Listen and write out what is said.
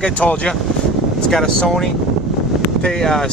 I told you, it's got a Sony